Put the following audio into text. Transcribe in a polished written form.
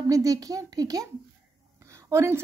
आपने देखी है, ठीक है। और इन